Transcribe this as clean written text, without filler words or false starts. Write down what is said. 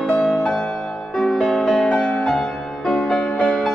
(no speech)